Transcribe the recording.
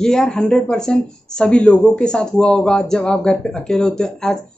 ये यार 100% सभी लोगों के साथ हुआ होगा जब आप घर पे अकेले होते हो। एज।